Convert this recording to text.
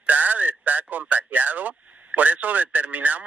Está contagiado, por eso determinamos.